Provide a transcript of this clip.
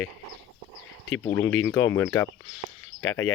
ที่ปลูกลงดินก็เหมือนกับ การขยาย